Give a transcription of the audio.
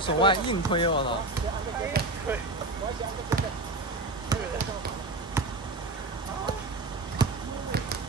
手腕硬推，我操！